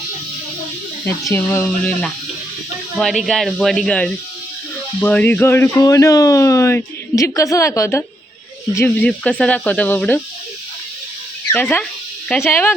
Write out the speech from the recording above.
अच्छा बबडूला bodyguard, bodyguard, bodyguard कोण आहे? जीप कसं दाखवतं? जीप, जीप कसं दाखवतं बबडू? कसा कशा आहे बघ.